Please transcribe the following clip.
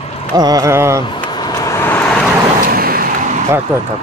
Tako je kako.